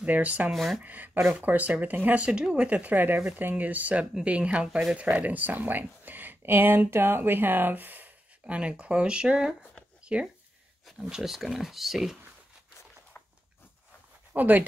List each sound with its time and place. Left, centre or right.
0.0 s speech: right
0.5 s speech: centre
0.8 s speech: right
2.1 s speech: right
2.7 s speech: right
5.1 s speech: right
8.5 s speech: right
11.1 s speech: centre
14.3 s speech: right